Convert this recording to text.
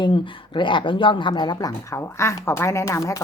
หรือแอบย่องๆทำอะไรลับหลังเขาอ่ะขอไพ่แนะนำให้กับ